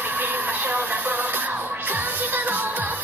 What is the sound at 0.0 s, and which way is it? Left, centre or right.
Music, right.